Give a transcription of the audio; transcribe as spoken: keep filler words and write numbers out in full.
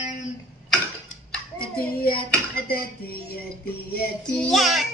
Diet, diet, diet, diet.